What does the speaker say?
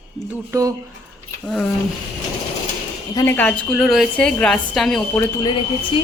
দুটো এখানে গাছগুলো রয়েছে, গ্রাসটা আমি ওপরে তুলে রেখেছি।